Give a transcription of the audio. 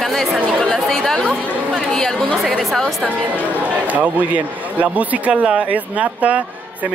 De San Nicolás de Hidalgo y algunos egresados también. Ah, muy bien. La música es nata. Se